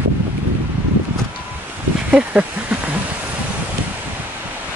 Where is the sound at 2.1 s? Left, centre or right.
Right.